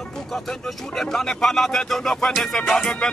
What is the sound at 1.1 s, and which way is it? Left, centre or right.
Music, centre.